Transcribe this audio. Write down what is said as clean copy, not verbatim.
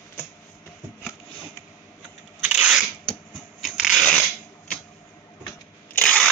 (no speech)